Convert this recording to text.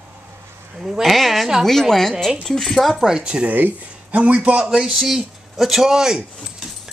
And we went to ShopRite today, and we bought Lacey a toy.